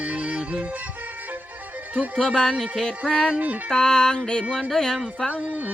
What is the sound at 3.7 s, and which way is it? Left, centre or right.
Music, centre.